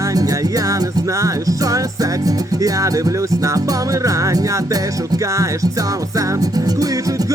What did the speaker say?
Я не знаю, що є секс. Я дивлюсь на помирання, ти шукаєш в цьому сенс. Кличуть.